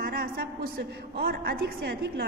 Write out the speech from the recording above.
सब कुछ और अधिक से अधिक।